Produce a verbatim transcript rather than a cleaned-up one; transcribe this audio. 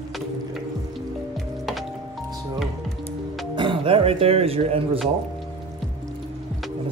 Looking good. So that right there is your end result.